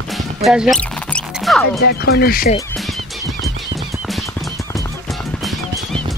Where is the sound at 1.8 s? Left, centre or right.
Left.